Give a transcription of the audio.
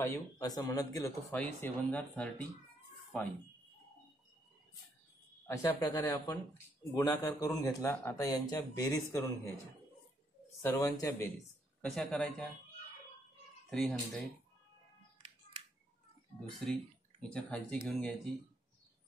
5 असं म्हणत गेलो तर 5 7 are 35. अशा प्रकारे आपण गुणाकार करून घेतला. आता यांच्या बेरीज करून घ्यायच्या. सर्वांच्या बेरीज कशा करायच्या? 300, दुसरी याच्या खालची घेऊन घ्यायची.